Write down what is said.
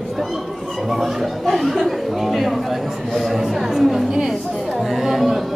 綺麗ですね。